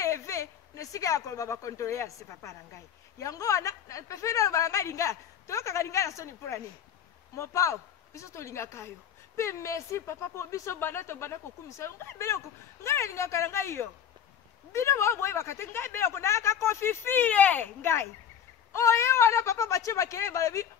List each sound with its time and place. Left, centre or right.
0.0 s a woman's voice: left; by 17.6 s centre
18.7 s speech: left